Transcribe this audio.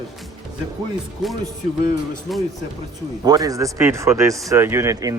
З якою скоростю ви весною це працюєте? What is the speed for this unit in